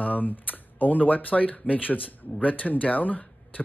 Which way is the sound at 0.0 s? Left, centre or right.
Left.